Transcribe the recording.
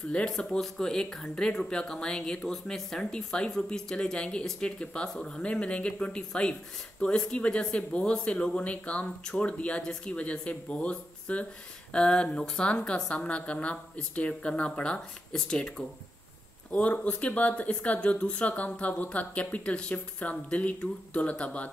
Let suppose को एक 100 रुपया कमाएंगे तो उसमें 75 रुपीज़ चले जाएंगे स्टेट के पास और हमें मिलेंगे 25। तो इसकी वजह से बहुत से लोगों ने काम छोड़ दिया, जिसकी वजह से बहुत नुकसान का सामना करना पड़ा स्टेट को। और उसके बाद इसका जो दूसरा काम था वो था capital shift from Delhi to Daulatabad.